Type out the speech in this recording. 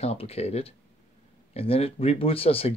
Complicated. And then it reboots us again.